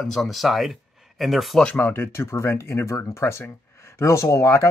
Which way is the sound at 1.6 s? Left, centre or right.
Left.